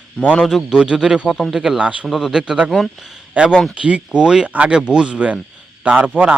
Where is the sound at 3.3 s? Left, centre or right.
Centre.